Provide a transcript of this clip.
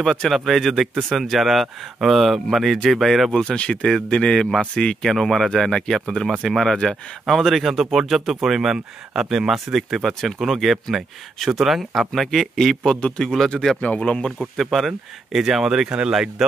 পাচ্ছেন আপনারা এই যে দেখতেছেন যারা মানে যে ভাইয়েরা বলছেন শীতের দিনে মাছি কেন মারা যায়, নাকি আপনাদের মাছি মারা যায়, আমাদের এখানে তো পর্যাপ্ত পরিমাণ আপনি মাছি দেখতে পাচ্ছেন, কোনো গ্যাপ নাই। সুতরাং আপনাকে এই পদ্ধতিগুলো যদি আপনি অবলম্বন করতে পারেন, এই যে আমাদের এখানে লাইট দেওয়া।